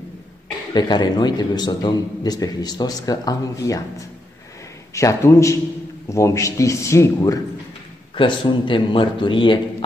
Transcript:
pe care noi trebuie să o dăm despre Hristos, că a înviat. Și atunci vom ști sigur că suntem mărturie.